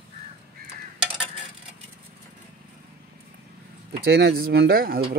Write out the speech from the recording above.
இப்போ செயின் அட்ஜஸ்ட்மெண்ட்டை அதுக்கப்புறம்.